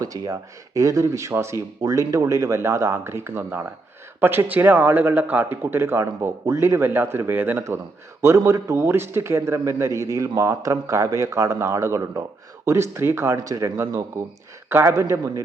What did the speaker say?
ചെയ്യുക ഏതൊരു വിശ്വാസിയും ഉള്ളിന്റെ ഉള്ളിൽ വല്ലാതെ ആഗ്രഹിക്കുന്ന ഒന്നാണ്. പക്ഷെ ചില ആളുകളുടെ കാട്ടിക്കൂട്ടൽ കാണുമ്പോൾ ഉള്ളിൽ വല്ലാത്തൊരു വേദന തോന്നും. വെറും ഒരു ടൂറിസ്റ്റ് കേന്ദ്രം എന്ന രീതിയിൽ മാത്രം കഅബയെ കാണുന്ന ആളുകളുണ്ടോ? ഒരു സ്ത്രീ കാണിച്ച രംഗം നോക്കൂ. കഅബന്റെ മുന്നിൽ.